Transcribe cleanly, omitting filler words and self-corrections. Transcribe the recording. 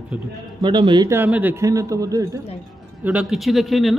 Madam, ଏଇଟା ଆମେ ଦେଖେଇନେ ତ ବୋଧେ? ଏଇଟା କିଛି ଦେଖେଇନେ ନା?